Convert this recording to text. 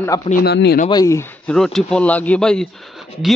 अपनी नानी है ना भाई, रोटी पोण लागी भाई।